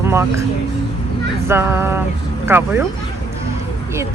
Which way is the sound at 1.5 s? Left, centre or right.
Centre.